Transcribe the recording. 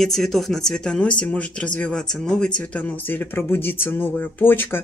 Цветов на цветоносе может развиваться новый цветонос или пробудиться новая почка.